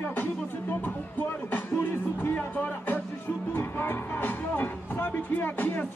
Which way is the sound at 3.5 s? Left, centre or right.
Left.